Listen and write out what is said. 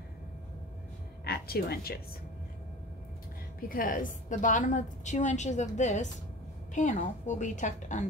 at 2 inches, because the bottom of 2 inches of this panel will be tucked under.